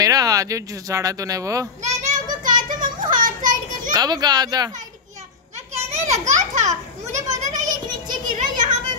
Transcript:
मेरा हाथ जो साड़ा तूने वो। मैंने आपको कहा था मामू हाथ साइड कर ले। कब कहा था? साइड किया, मैं कहने लगा था, मुझे पता था ये नीचे गिर रहा है, यहाँ पे।